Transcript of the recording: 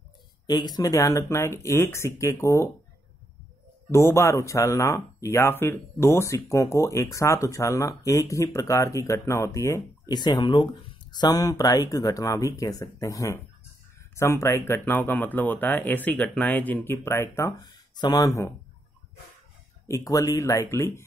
एक इसमें ध्यान रखना है कि एक सिक्के को दो बार उछालना या फिर दो सिक्कों को एक साथ उछालना एक ही प्रकार की घटना होती है। इसे हम लोग समप्रायिक घटना भी कह सकते हैं। समप्रायिक घटनाओं का मतलब होता है ऐसी घटनाएं जिनकी प्रायिकता समान हो, इक्वली लाइकली।